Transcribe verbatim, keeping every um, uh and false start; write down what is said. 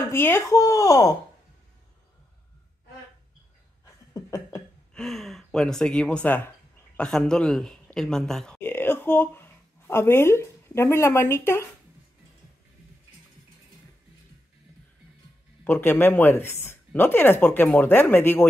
¡El viejo! Bueno, seguimos a, bajando el, el mandado. Viejo, Abel, dame la manita. ¿Por qué me muerdes? No tienes por qué morderme, digo.